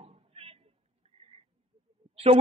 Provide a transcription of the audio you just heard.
So.